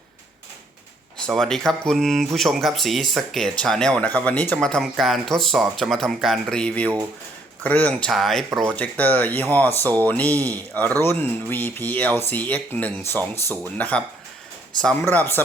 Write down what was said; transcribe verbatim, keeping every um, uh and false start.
สวัสดีครับคุณผู้ชมครับศรีสะเกษ Channel นะครับ วันนี้จะมาทำการทดสอบจะมาทำการรีวิว เครื่องฉายโปรเจคเตอร์ยี่ห้อโซนี่รุ่น วี พี แอล ซี เอ็กซ์ หนึ่งสองศูนย์ นะครับ สำหรับส